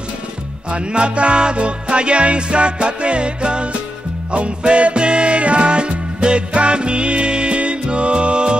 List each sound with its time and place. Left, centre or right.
0.7 s music: right